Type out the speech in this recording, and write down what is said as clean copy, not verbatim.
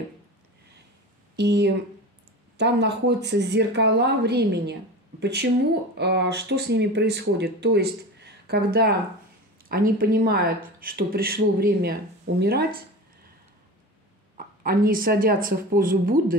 И там находятся зеркала времени. Почему? Что с ними происходит? То есть, когда они понимают, что пришло время умирать, они садятся в позу Будды.